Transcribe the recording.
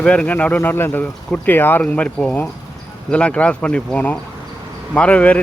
வேறுங்க நடுவில் இந்த குட்டி ஆறுங்க மாதிரி போகும். இதெல்லாம் கிராஸ் பண்ணி போகணும். மரம் வேறு.